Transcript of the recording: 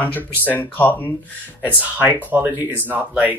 100% cotton. It's high quality. It's not like